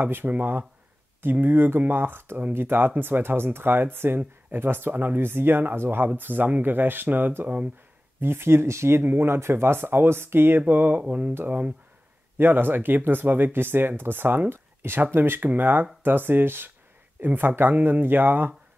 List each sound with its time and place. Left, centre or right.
0.0 s speech: right
8.2 s speech: right
10.7 s speech: right
12.4 s speech: right